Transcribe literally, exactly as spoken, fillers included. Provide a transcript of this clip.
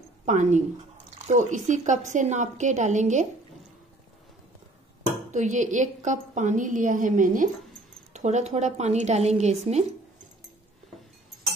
पानी। तो इसी कप से नाप के डालेंगे। तो ये एक कप पानी लिया है मैंने, थोड़ा थोड़ा पानी डालेंगे इसमें।